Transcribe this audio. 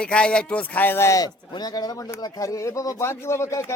काय आहे, टोस खायला आहे. पुण्या गड्याला म्हणलं जरा खारी. ए बाबा, बांध की बाबा, काय.